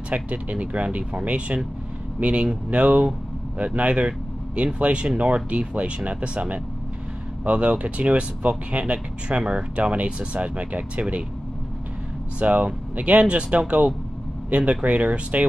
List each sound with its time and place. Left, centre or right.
0.1 s speech: right
12.4 s speech: right